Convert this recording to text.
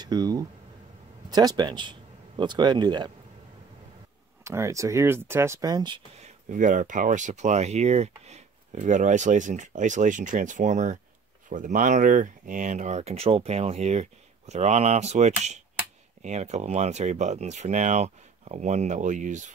To the test bench. Let's go ahead and do that. Alright, so here's the test bench. We've got our power supply here. We've got our isolation transformer for the monitor and our control panel here with our on-off switch and a couple monetary buttons for now. One that we'll use.